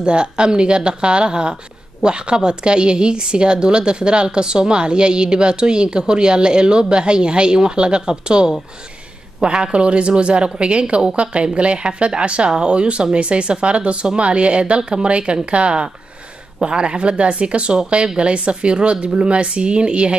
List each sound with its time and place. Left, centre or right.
0.0 s a woman's voice: right